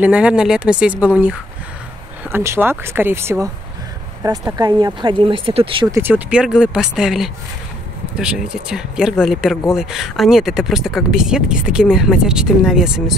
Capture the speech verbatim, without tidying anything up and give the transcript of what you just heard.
Наверное, летом здесь был у них аншлаг, скорее всего, раз такая необходимость. А тут еще вот эти вот перголы поставили. Тоже, видите, перголы или перголы. А нет, это просто как беседки с такими матерчатыми навесами.